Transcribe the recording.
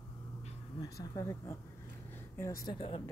It's not supposed to go. Get a sticker up there.